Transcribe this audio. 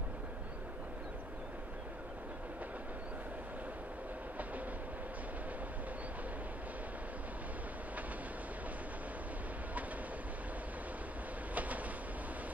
(no speech)